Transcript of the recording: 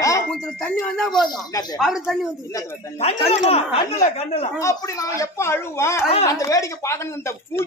உன் தண்ணி வந்தா போதும், அப்படி தண்ணி வந்து கண்ணுல. அப்படி நான் எப்ப அழுவேன் அந்த வேடிக்கை பார்க்கணும். இந்த.